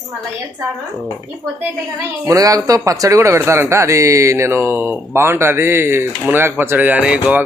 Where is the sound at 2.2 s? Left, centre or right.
Right.